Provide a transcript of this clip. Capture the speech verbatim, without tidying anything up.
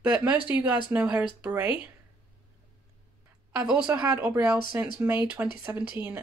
But most of you guys know her as Brie. I've also had Aubrielle since May twenty seventeen.